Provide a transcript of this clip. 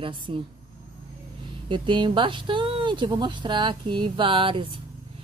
Gracinha. Eu tenho bastante, eu vou mostrar aqui várias.